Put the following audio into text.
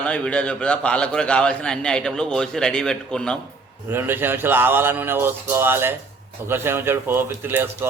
Video చూపిస్తా. పాలకూర కావాల్సిన అన్ని ఐటెంలు పోసి రెడీ పెట్టుకున్నాం. 2 చెంచాలు ఆవాల నూనె పోసుకోవాలి. 1 చెంచాడు పోపిత్తులు వేసుకోవాలి.